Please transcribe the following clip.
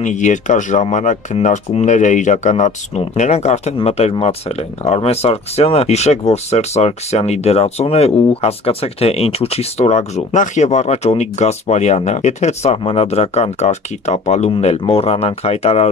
Երկար ժամանակ քննարկումներ է իրականացնում։ Նրանք արդեն մտերմացել են։ Արմեն Սարգսյանը, հիշեք, որ Սերժ Սարգսյանի դրածոն է ու հասկացեք, թե ինչու չի ստորագրում։ Նախ եւ առաջ Օնիկ Գասպարյանը, եթե սահմանադրական կարգի տապալումն էլ մոռանանք հայտարարել,